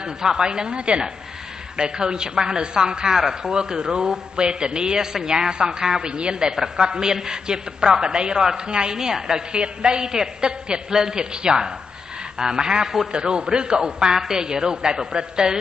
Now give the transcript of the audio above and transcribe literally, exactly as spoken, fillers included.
ថប់អីហ្នឹងណាទៀតណា ដែលឃើញច្បាស់នៅសង្ខារធម៌ គឺរូប វេទនា សញ្ញា សង្ខារ វិញ្ញាណ ដែលប្រកបមានជាប្រកដីរាល់ថ្ងៃនេះ ដោយធាតុដី ធាតុទឹក ធាតុភ្លើង ធាតុខ្យល់ មហាភូតរូប ឬក៏ឧបាទេយរូប ដែលប្រព្រឹត្តទៅ។